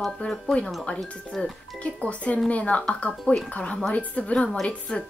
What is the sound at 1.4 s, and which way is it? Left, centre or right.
Speech, left.